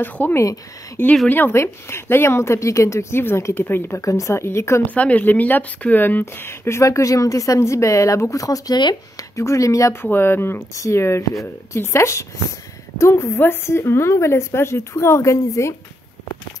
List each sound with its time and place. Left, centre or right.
0.0 s speech: left
4.0 s speech: left
4.9 s speech: centre; by 9.9 s left
10.0 s speech: left